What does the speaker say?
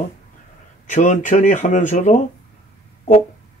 천천히 하면서도 꼭.